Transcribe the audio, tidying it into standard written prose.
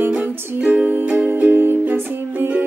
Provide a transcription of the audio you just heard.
Mentir pra si mesmo.